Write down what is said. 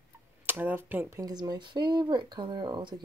I love pink. Pink is my favorite color altogether.